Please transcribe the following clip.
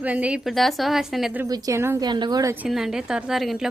ఇప్పుడు దా సుహాస్ని నిద్రపుచ్చాను. ఇంక ఎండ కూడా వచ్చిందండి. త్వర త్వరగా ఇంట్లో.